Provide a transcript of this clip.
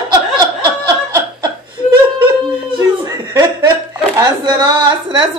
She said, I said, that's